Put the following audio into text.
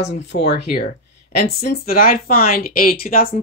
2004 here. And since that I'd find a 2000.